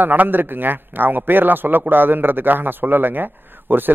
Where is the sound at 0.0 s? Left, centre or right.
Right.